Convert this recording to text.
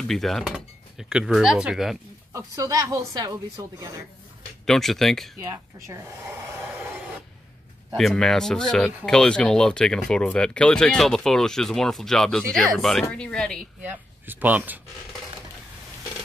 Be that. It could very well be that. Oh, so that whole set will be sold together. Don't you think? Yeah, for sure. Be a massive set. Really cool set. Kelly's going to love taking a photo of that. Kelly takes all the photos. She does a wonderful job, doesn't she, everybody? Already ready. Yep. She's pumped.